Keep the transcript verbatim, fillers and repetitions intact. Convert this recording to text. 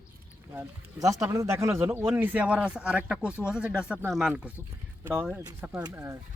Just আপনাদের দেখানোর জন্য। ওর নিচে আবার আছে আর একটা কচু আছে, সেটা হচ্ছে আপনার মান কচু। ওটা হচ্ছে আপনার।